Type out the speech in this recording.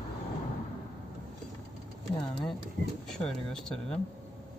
Yani şöyle gösterelim.